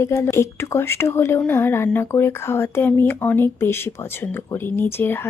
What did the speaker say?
গেল। একটু কষ্ট হলেও না রান্না করে খাওয়াতে আমি অনেক বেশি পছন্দ করি। নিজের।